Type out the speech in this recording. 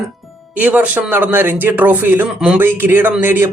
ഈ വർഷം നടന്ന രഞ്ജി ട്രോഫിയിലും മുംബൈ കിരീടം നേടിയ.